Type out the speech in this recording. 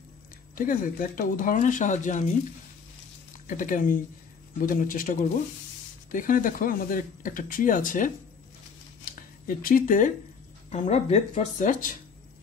ঠিক আছে? তো একটা উদাহরণের সাহায্যে আমি এটাকে বোঝানোর চেষ্টা করব। তো এখানে দেখো, আমাদের একটা ট্রি আছে। এই ট্রিতে আমরা breadth first search.